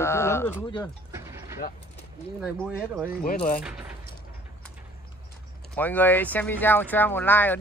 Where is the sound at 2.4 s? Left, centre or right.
Centre.